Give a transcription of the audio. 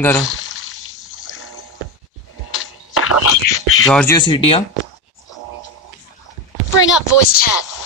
करो। Giorgio city. हाँ। Bring up voice chat.